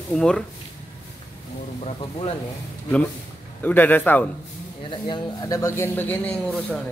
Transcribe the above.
Umur? Umur berapa bulan ya? Belum. Udah ada setahun. Ya, yang ada bagian-bagiannya yang ngurus soalnya.